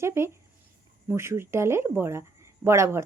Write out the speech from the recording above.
যাবে মুসুর ডালের বড়া ভর্তা।